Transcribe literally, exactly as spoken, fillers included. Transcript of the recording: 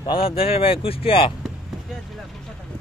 দাদার দেশের ভাই কুষ্টিয়া।